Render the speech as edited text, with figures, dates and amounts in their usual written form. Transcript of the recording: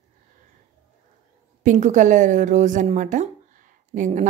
Pink colour rose అనమాట. నేను.